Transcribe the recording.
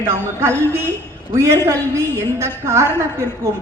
அவங்க கல்வி, உயர்கல்வி எந்த காரணத்திற்கும்.